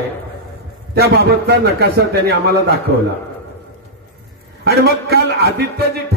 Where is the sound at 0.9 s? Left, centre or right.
Right.